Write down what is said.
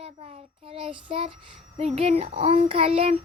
Merhaba arkadaşlar. Bugün 10 kalem.